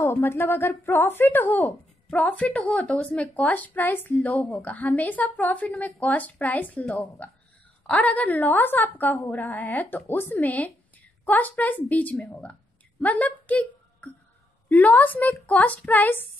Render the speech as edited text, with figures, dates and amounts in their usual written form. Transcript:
मतलब अगर प्रॉफिट हो तो उसमें cost price low होगा, हमेशा प्रॉफिट में cost price low होगा। और अगर लॉस आपका हो रहा है तो उसमें कॉस्ट प्राइस बीच में होगा, मतलब कि लॉस में कॉस्ट प्राइस।